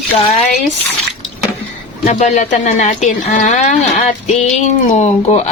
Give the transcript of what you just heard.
Guys, nabalatan na natin ang ating munggo.